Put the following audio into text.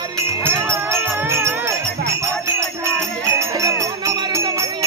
போன வருஷம்.